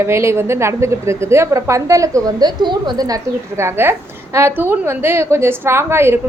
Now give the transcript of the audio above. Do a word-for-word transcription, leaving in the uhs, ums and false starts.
வேலை வந்து நடந்துக்கிட்டு இருக்குது. அப்புறம் பந்தலுக்கு வந்து தூண் வந்து நட்டுக்கிட்டு இருக்காங்க. தூண் வந்து கொஞ்சம் ஸ்ட்ராங்காக இருக்கணும்.